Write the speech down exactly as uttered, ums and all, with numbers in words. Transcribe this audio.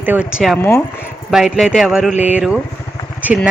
అయితే వచ్చాము. బయటలో అయితే ఎవరు లేరు. చిన్న.